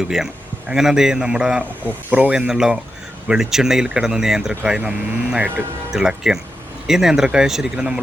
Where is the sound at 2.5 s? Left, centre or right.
Centre.